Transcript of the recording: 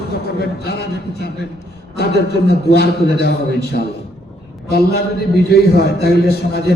করবেন, যারা যেতে চাবেন তাদের জন্য দুয়ার খুলে দেওয়া হবে ইনশাআল্লাহ। আল্লাহ যদি বিজয়ী হয় তাহলে সমাজের।